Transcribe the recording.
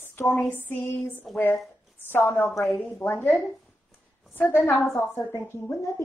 Stormy Seas with Sawmill Gravy blended. So then I was also thinking, wouldn't that be